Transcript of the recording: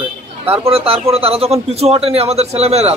তারপরে তারা যখন পিছু হটেনি আমাদের ছেলেমেয়েরা,